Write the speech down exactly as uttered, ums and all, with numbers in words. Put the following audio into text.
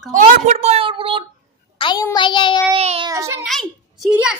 और फुटबॉल और फुटबॉल। ऐसे नहीं, सीरियस।